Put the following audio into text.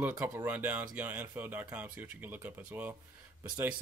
A couple of rundowns. Get on NFL.com, see what you can look up as well. But stay